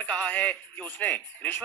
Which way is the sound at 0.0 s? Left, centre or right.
Left.